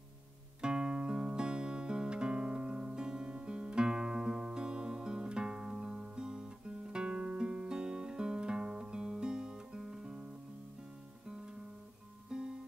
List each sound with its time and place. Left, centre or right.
0.6 s music: centre
6.9 s guitar: centre
12.3 s music: centre